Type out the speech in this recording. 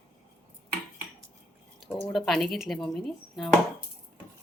थोडं पाणी घेतलं मम्मीने नावाला.